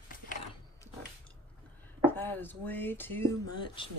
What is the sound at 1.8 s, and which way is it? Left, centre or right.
Speech, centre.